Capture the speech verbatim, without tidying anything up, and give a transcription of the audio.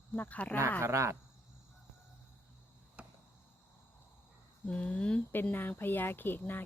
นาคราช นาคราช อืมเป็นนางพญาเขกนา